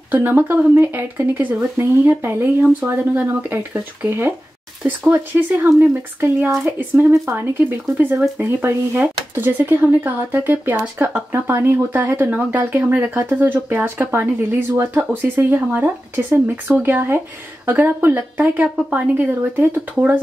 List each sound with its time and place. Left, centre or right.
0.1 s speech: right